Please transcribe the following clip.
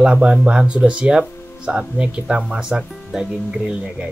Setelah bahan-bahan sudah siap, saatnya kita masak daging grillnya guys.